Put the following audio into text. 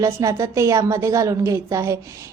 लसणाचं, ते यामध्ये घालून घ्यायचं आहे.